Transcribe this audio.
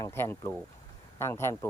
แท่นปลูก ตั้งแท่นปลูก